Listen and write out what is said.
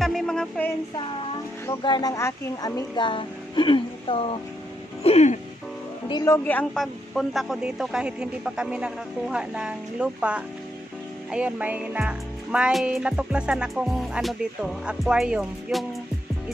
Kami mga friends sa lugar ng aking amiga. Ito. Hindi lugi ang pagpunta ko dito kahit hindi pa kami nakakuha ng lupa. Ayun, may natuklasan akong ano dito, aquarium. Yung